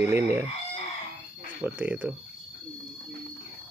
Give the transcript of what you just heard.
Lilin ya, seperti itu.